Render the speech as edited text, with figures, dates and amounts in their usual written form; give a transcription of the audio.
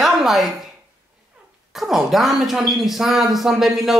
I'm like, come on, Diamond trying to give me signs or something, let me know.